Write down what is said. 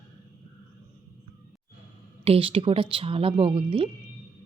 Taste కూడా చాలా బాగుంది.